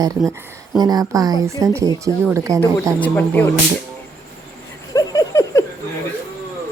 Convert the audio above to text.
അങ്ങനെ ആ പായസം ചേച്ചിക്ക് കൊടുക്കാനായിട്ട് അമ്മൂമ്മ പോകുന്നത്.